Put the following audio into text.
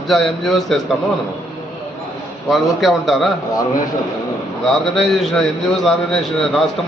NGOs తెస్తాము మనము. వాళ్ళు ఊరికే ఉంటారా? Organisation, NGOs organisation రాష్ట్రం.